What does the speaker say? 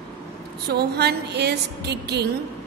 Sohan is kicking.